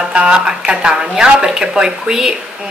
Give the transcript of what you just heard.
A Catania, perché poi qui